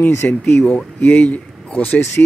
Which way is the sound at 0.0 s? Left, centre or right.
Left.